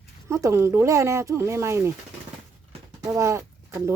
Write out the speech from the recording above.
เราต้องดูแลแน่ช่วงใหม่ๆนี่ แต่ว่าคัน